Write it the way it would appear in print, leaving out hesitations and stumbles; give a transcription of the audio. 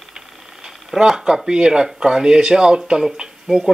Rahkapiirakkaa, niin ei se auttanut muu kuin.